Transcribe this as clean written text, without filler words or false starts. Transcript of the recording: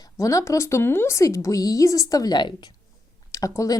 Вона просто мусить, бо її заставляють. А коли